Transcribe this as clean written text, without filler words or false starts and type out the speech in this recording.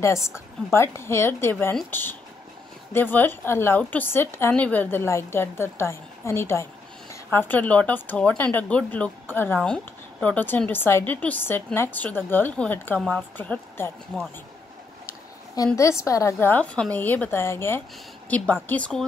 Desk. But here they were allowed to sit anywhere they liked at the time, any time. After a lot of thought and a good look around, Totto-chan decided to sit next to the girl who had come after her that morning. In this paragraph हमें ये बताया गया है कि बाकी school.